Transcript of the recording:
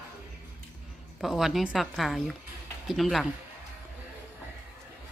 ป้าอ่อนยังซักผ้าอยู่ กินนำหลัง